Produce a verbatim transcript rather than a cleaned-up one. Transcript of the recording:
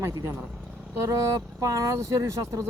माहिती देणार आहे. तर अं, पानाचं शरीरशास्त्र.